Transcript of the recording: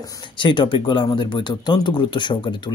সেই টপিকগুলো আমাদের বইতে অত্যন্ত গুরুত্ব সহকারে তুলে।